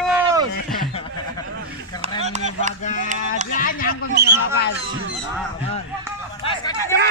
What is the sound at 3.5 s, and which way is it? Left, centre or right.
Speech, left.